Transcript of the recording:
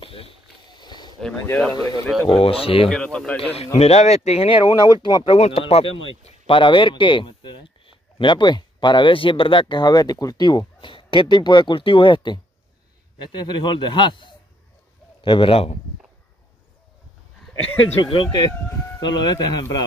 Oh, sí. Mira, este ingeniero, una última pregunta para ver que... Mira pues, para ver si es verdad que es de cultivo. ¿Qué tipo de cultivo es este? Este es frijol de Hass. Es verdad. Yo creo que solo este es sembrado.